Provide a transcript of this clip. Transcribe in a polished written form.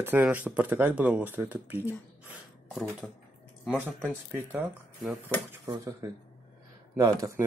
Это, наверное, чтобы протыкать было остро, это пить. Да. Круто. Можно, в принципе, и так, но я хочу попробовать открыть. Да, так.